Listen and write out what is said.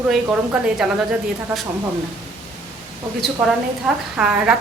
পুরো এই গরমকালে জানলা দরজা দিয়ে থাকা সম্ভব না, ও কিছু করার নেই, থাক। আর রাত।